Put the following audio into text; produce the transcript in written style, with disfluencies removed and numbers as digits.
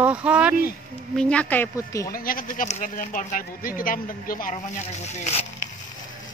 Pohon minyak kayu putih. Uniknya ketika berdekat dengan pohon kayu putih, kita mencium aromanya kayu putih.